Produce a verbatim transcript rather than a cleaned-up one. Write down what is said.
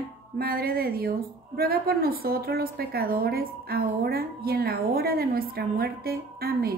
Madre de Dios, ruega por nosotros los pecadores, ahora y en la hora de nuestra muerte. Amén.